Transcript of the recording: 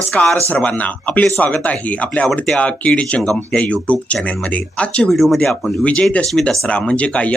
नमस्कार सर्वांना, आपले स्वागत आहे आपल्या आवडत्या केडी जंगम या यूट्यूब चॅनलमध्ये. आजच्या व्हिडिओमध्ये आपण विजयदशमी दसरा म्हणजे काय?